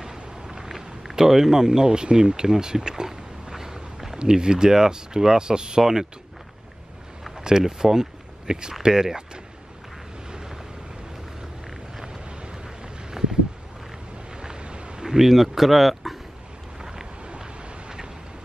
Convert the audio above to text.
Той има много снимки на всичко. И видеа тогава с Сонито. Телефон Xperia. И накрая.